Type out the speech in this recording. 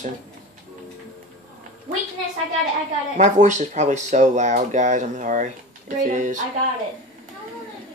Weakness, I got it, I got it. My voice is probably so loud, guys. I'm sorry if it is. I got it.